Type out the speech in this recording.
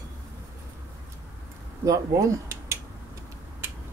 That one.